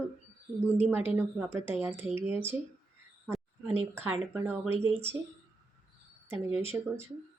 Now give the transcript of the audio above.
બુંદી માટેનો ઘોળ આપણો તૈયાર થઈ ગયો છે અને ખાંડ પણ ઓગળી ગઈ છે, તમે જોઈ શકો છો.